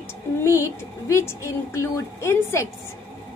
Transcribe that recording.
Meat which include insects.